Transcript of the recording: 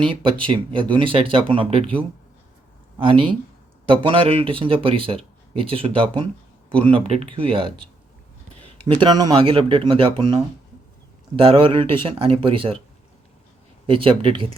आणि पश्चिम या दोन्ही साईडचे आपण अपडेट घेऊ आणि तपोना रेल्वे स्टेशनचा परिसर याचेसुद्धा आपण पूर्ण अपडेट घेऊया आज. मित्रांनो, मागील अपडेटमध्ये आपण दारव्हा रेल्वे स्टेशन आणि परिसर याची अपडेट घेतली.